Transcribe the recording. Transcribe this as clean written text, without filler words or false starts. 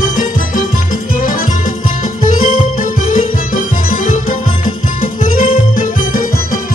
(no speech)